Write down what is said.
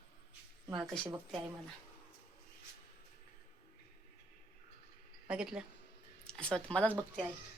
मला कशी बघते आई मला, बघितलं? असं वाटतं मलाच बघते आई.